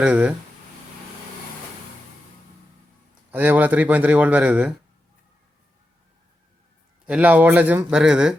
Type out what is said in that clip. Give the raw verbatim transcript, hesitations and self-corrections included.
வருது. அதே போல் three point three volt வருது. எல்லா வோல்டேஜும் வருது.